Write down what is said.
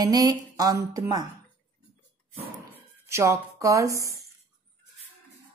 એને અંતમાં ચોક્કસ.